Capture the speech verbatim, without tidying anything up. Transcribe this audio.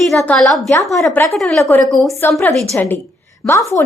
రకాల వ్యాపార ప్రకటనల కొరకు సంప్రదించండి. మా ఫోన్.